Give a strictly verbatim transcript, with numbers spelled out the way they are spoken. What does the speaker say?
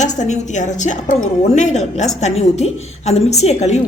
Class தண்ணி ஊற்றி அரைச்சி, அப்புறம் ஒரு ஒன்றே கால் கிளாஸ் தண்ணி ஊற்றி அந்த மிக்சியை கழுவி.